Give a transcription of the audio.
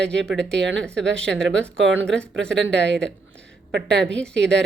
പരാജയപ്പെടുത്തിയാണ് സുഭാഷ് ചന്ദ്രബോസ് കോൺഗ്രസ് പ്രസിഡന്റായത്? പട്ടാഭി.